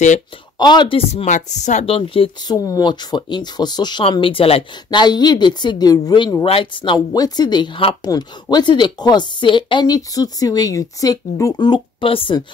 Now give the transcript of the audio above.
All this matter don dey too much for social media. Like, na ye dey take the reign right now. Wetin dey happen? Wetin dey cause say any two thing wey you take do look person?